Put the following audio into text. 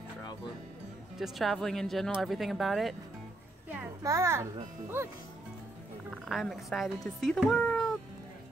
Traveling. Just traveling in general, everything about it? Yeah. Mama, look. I'm excited to see the world.